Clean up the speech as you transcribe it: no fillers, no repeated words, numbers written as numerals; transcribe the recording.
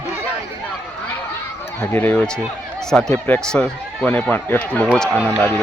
ભાગી રહ્યો છે. સાથે પ્રેક્ષકોને પણ એટલો જ આનંદ આવી.